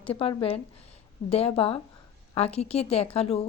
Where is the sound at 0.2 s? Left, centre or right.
Centre.